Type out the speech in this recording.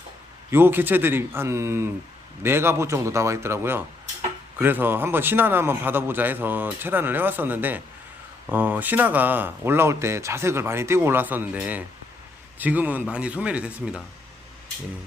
요 개체들이 한 4가보 정도 나와 있더라고요. 그래서 한번 신화나 한번 받아보자 해서 채란을 해왔었는데, 신화가 올라올 때 자색을 많이 띄고 올라왔었는데 지금은 많이 소멸이 됐습니다. 예.